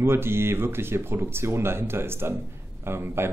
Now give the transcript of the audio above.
Nur die wirkliche Produktion dahinter ist dann beim